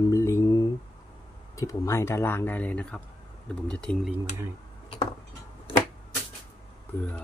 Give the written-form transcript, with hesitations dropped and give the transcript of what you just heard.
ลิงก์ ที่ผมให้ด้านล่างได้เลยนะครับเดี๋ยวผมจะทิ้งลิงก์ไว้ให้ เพื่อ